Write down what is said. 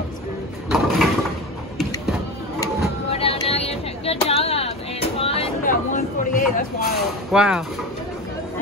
Go down now, good job, Antoine. Got 148. That's wild. Wow.